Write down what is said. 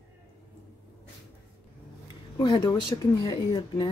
وهذا هو الشكل النهائي يا البنات.